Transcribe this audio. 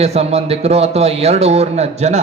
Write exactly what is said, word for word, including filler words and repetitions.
ಸಂಬಂಧಿಕರು ಅಥವಾ ಎರಡು ಊರಿನ ಜನ.